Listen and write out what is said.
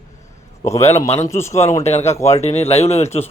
ఒకవేళ మనం చూసుకోవాలనుకుంటే కనుక క్వాలిటీని లైవ్లో వెళ్ళి.